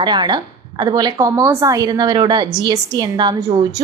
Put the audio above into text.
ആരാണ്? അതുപോലെ commerce ആയിരുന്നവരോട് GST എന്താന്ന് ചോദിച്ചു.